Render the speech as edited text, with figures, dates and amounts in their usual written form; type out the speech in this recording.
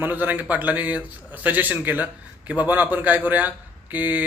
मनोज जरांगे पाटलांनी सजेशन केलं की बाबा आपण काय करूया की.